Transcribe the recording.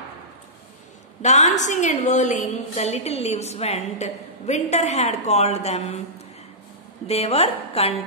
Dancing and whirling, the little leaves went. Winter had called them. They were content.